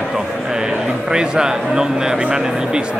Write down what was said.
L'impresa non rimane nel business.